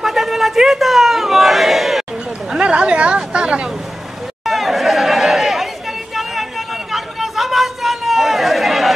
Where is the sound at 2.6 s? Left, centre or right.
Right.